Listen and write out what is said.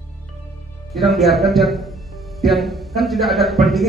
Tiang biarkan, tiang kan tidak ada kepentingan.